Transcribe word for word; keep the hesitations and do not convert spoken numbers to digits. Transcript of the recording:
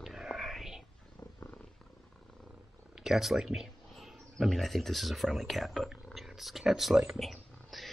Hi. Cats like me. I mean, I think this is a friendly cat, but cats, cats like me.